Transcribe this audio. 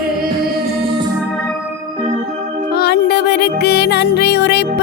ஆண்டவருக்கு நன்றி உரைப்ப.